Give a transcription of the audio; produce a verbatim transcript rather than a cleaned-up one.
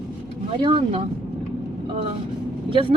Маріанна, а, я знаю.